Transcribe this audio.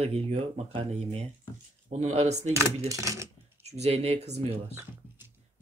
Geliyor makarna yemeye. Onun arasında yiyebilir. Çünkü Zeynep'e kızmıyorlar.